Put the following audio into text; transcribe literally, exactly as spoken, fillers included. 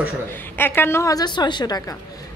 একান্ন হাজার ছয়শো টাকা।